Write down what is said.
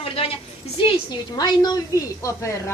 Самоврядування здійснюють майнові операції.